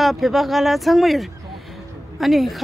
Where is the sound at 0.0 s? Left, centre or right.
Centre.